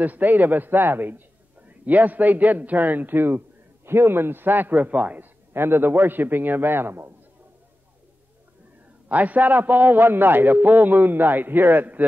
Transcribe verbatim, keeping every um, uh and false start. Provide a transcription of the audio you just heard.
The state of a savage. Yes, they did turn to human sacrifice and to the worshiping of animals. I sat up all one night, a full moon night here at